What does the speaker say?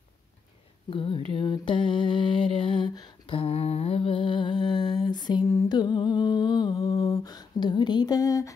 ഗുരുതര ഭവ സിന്ധു ദുരിത.